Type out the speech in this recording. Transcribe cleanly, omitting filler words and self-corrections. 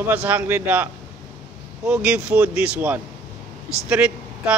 Much hungry na. Who give food this one? Street cat.